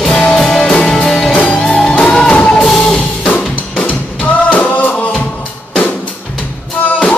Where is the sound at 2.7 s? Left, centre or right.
Centre.